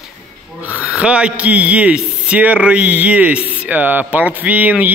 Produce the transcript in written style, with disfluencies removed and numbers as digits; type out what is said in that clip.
Хаки есть, серый есть, портвейн.